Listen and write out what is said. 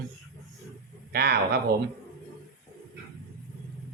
9ครับผม